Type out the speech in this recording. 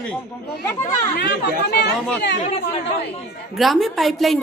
গ্রামে পাইপলাইন।